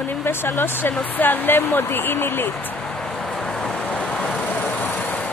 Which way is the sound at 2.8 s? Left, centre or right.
Centre.